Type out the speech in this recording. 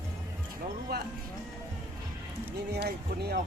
เรารู้ว่า นี่ให้คนนี้เอา